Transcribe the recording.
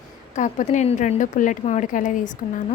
కాకపోతే నేను రెండు పుల్లటి మామిడికాయలే తీసుకున్నాను.